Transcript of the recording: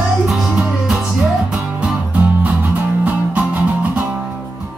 Make it, yeah.